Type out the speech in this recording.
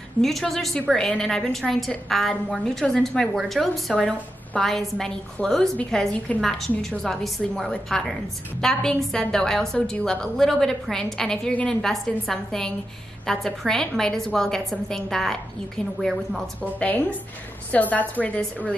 Neutrals are super in, and I've been trying to add more neutrals into my wardrobe so I don't buy as many clothes, because you can match neutrals obviously more with patterns. That being said though, I also do love a little bit of print, and if you're gonna invest in something that's a print, might as well get something that you can wear with multiple things. So that's where this really